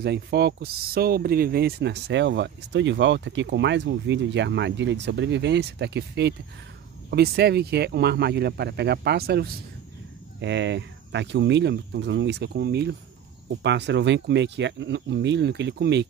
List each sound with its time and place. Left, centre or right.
0.0 s speech: right